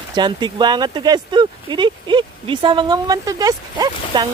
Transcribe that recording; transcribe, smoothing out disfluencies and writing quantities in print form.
Cantik banget tuh guys tuh. Ini, ih, bisa mengemban tuh guys.